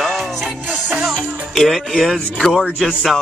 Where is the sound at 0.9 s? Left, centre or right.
Centre.